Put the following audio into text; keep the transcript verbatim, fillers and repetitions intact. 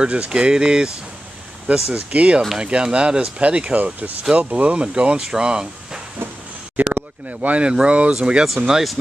Gorgeous Gades. This is Geum. Again, that is Petticoat. It's still blooming, going strong. Here we're looking at Wine and Rose, and we got some nice